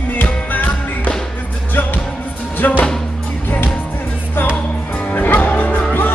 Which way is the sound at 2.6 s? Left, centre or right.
Left.